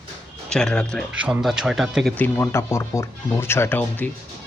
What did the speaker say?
4 রাত্রে সন্ধ্যা 6টা থেকে 3 ঘন্টা পর পর ভোর 6টা অবধি।